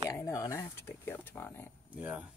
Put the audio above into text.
Yeah, I know, and I have to pick you up tomorrow night. Yeah.